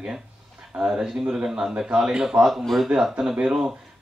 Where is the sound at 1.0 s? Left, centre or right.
Centre.